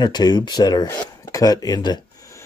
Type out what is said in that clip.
Tubes that are cut into